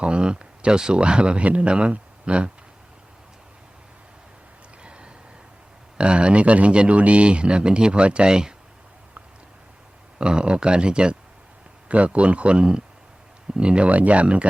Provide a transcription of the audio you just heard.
ของเจ้าสัวประเภทนั้นนะมั้งนะ อันนี้ก็ถึงจะดูดีนะเป็นที่พอใจ โอกาสที่จะ เกื้อกูลคน นี่เรียกว่ายากเหมือนกัน